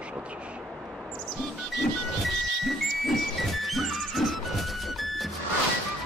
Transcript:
Nosotros.